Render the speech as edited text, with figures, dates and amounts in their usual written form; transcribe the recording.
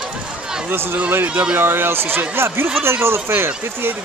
I listened to the lady at WRAL. She said, yeah, beautiful day to go to the fair. 58